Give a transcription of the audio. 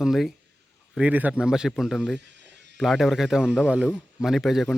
ఉంది, free resort membership ఉంటుంది. Plot ఎవరికైతే ఉందో వాళ్ళు మనీ పే చేయకుండా.